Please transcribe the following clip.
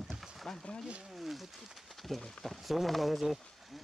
បានប្រើយើង តោះស៊ូមកឡងស៊ូ។